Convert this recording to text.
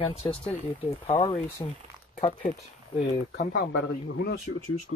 Gerne teste et Power Racing Cockpit compound batteri med 127 skud.